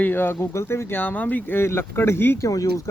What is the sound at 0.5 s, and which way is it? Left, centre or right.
Speech, left.